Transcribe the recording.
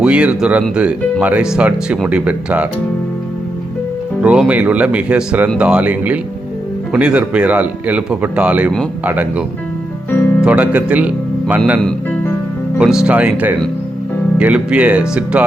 உயிர் துறந்து மறைசாட்சி முடிபெற்றார். ரோமையில் உள்ள மிக சிறந்த ஆலயங்களில் புனிதர் பெயரால் எழுப்பப்பட்ட ஆலயமும் அடங்கும். தொடக்கத்தில் மன்னன் கொன்ஸ்டான்டைன் எழுப்பிய.